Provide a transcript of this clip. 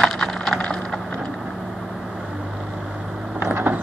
(no speech)